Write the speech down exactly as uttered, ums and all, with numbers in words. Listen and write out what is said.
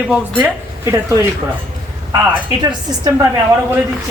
Box দিয়ে এটা তৈরি করা। আর এটার সিস্টেমটা আমি আবারও বলে দিচ্ছি।